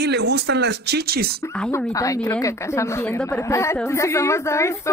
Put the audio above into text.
Le gustan las chichis. Ay, a mí también. Creo que acá Te entiendo perfecto. Ya somos dos.